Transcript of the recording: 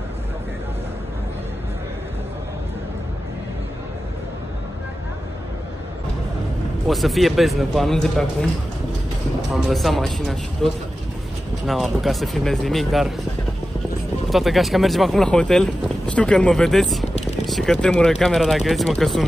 O să fie beznă, vă anunț de pe acum. Am lăsat mașina și tot. N-am apucat să filmez nimic, dar cu toată gașca mergem acum la hotel. Știu că nu mă vedeți și că tremură camera, dar credeți-mă că sunt.